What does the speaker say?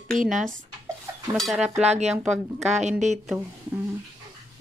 Pilipinas. Masarap lagi ang pagkain dito.